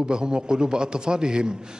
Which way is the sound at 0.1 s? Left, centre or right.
Right.